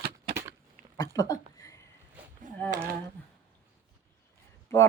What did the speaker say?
അപ്പോൾ.